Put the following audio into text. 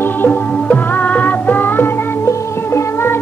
વાગડની.